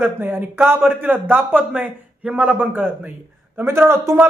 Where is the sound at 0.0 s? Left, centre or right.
Right.